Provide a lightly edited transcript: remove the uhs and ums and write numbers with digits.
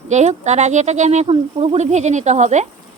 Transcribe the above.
যাই হোক, তার আগে এটাকে আমি এখন পুরোপুরি ভেজে নিতে হবে।